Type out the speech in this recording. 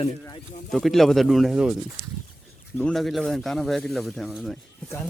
તો કેટલા બધા ડુંડા જોવો તમે, ડુંડા કેટલા બધા, કાનાભાઈ કેટલા બધા.